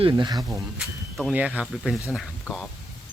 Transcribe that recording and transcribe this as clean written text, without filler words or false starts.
นะครับผมตรงเนี้ยครับเป็นสนามกอล์ฟ